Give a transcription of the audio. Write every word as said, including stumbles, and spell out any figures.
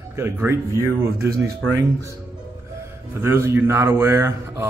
Got a great view of Disney Springs. For those of you not aware, uh,